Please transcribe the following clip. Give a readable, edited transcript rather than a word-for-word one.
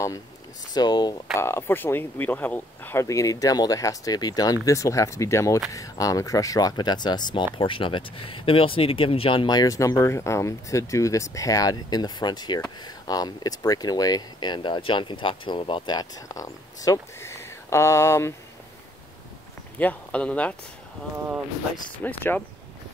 So unfortunately, we don't have hardly any demo that has to be done. This will have to be demoed and crushed rock, but that's a small portion of it. Then we also need to give him John Meyer's number to do this pad in the front here. It's breaking away, and John can talk to him about that. Yeah, other than that, nice job.